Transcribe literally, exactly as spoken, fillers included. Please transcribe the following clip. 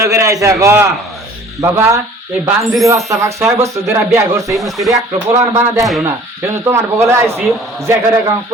করে আইসা ক। বাবা, এই বান্দির বাচ্চা আমাকে ছয় বছর ধরে বিয়া করছে, এই মিস্ত্রি একটা পোলান বানা দেখালো না, কিন্তু তোমার বগলে আইছি যে করে।